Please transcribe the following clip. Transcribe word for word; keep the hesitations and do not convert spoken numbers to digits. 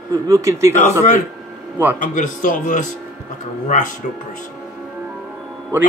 We, we can think of something. Alfred, What? I'm gonna solve this like a rational person. What do you?